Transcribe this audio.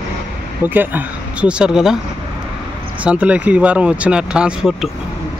Okay, చూశారు కదా సంతలోకి ఈ వారం వచ్చిన ట్రాన్స్పోర్ట్.